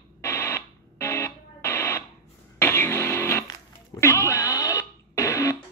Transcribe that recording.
Proud.